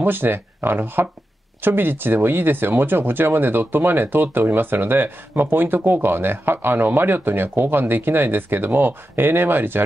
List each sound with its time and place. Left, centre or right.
0.0 s speech: right